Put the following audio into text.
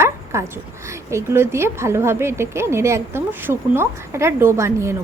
কাজু। এগুলো দিয়ে ভালোভাবে এটাকে নেড়ে একদম শুকনো একটা ডো বানিয়ে নেব।